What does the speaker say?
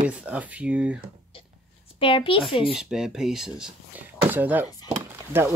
With a few spare pieces. A few spare pieces. So that.